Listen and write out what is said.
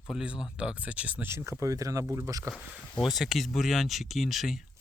Полізло. Так, це чесночинка, повітряна бульбашка. Ось якийсь бур'янчик інший.